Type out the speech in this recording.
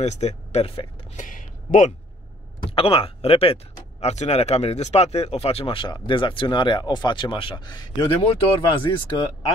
Este perfect. Bun. Acum, repet, acționarea camerei de spate o facem așa, dezacționarea o facem așa. Eu de multe ori v-am zis că